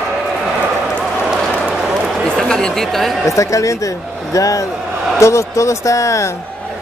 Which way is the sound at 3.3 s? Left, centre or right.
Left.